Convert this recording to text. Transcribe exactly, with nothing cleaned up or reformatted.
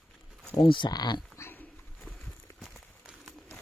องศา